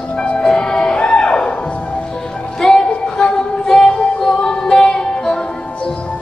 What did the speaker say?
They will come, they will go, miracles.